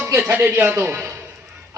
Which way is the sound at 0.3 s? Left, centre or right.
Right.